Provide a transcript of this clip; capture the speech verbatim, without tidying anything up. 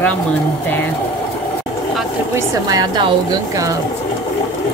Mânte. A trebuit să mai adaug încă.